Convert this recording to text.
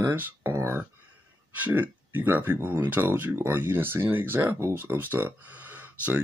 Or shit, you got people who done told you, or you done seen examples of stuff. So